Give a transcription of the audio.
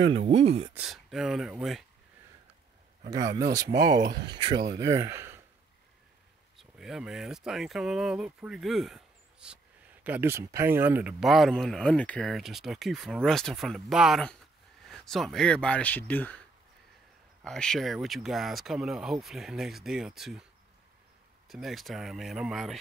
In the woods down that way. I got another smaller trailer there. So yeah, man, this thing coming along look pretty good. Gotta do some paint under the bottom, on the undercarriage and stuff. Keep from rusting from the bottom. Something everybody should do. I'll share it with you guys coming up hopefully the next day or two. Till next time, man, I'm out of here.